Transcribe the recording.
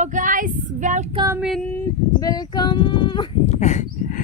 Guys, welcome in, welcome.